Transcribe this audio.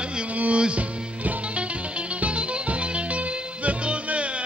καημούς. Με τον